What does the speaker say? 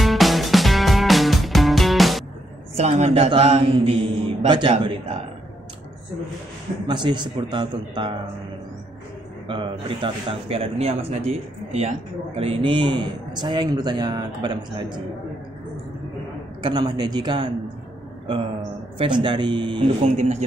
Selamat datang di Baca Berita. Masih seputar tentang berita tentang Piala Dunia, Mas Naji. Iya. Kali ini saya ingin bertanya kepada Mas Naji. Karena Mas Naji kan fans dari pendukung timnas.